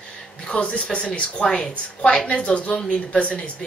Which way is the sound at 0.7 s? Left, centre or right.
Left.